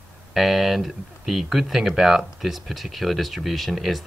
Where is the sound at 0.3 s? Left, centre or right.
Centre.